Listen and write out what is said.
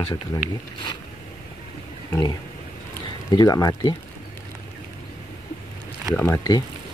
Satu lagi. Ini juga mati. Juga mati.